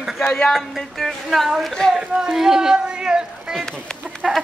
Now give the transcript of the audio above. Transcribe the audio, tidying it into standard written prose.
Ja jännitysnäytelmä järjestetään.